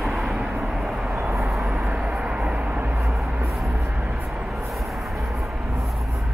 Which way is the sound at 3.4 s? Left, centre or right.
Centre.